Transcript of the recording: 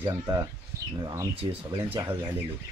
जनता आमचे सगळ्यांचे हाल झालेले.